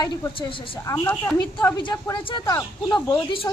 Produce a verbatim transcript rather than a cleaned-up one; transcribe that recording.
Diary করছে এসেছে। আমরাও তো মিথ্যা অভিযোগ করেছে, তা কোনো বৌদির সঙ্গে।